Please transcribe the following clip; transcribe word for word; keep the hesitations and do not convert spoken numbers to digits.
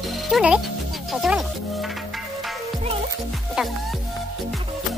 ചൂടുണ്ടോ? ചൂടുന്നില്ല. കേട്ടോ.